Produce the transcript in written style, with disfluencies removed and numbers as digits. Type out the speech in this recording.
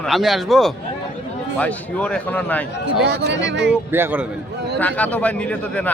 আমি আসবো। ভাই শিওর এখনো নাই। বিয়া করে নাই। টাকা তো ভাই নিলে তো দেনা।